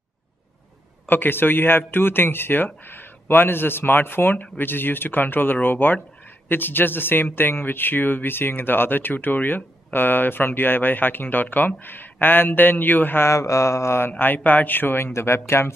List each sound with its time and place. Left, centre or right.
1.0 s speech: left
13.3 s mantra: left
14.0 s speech: left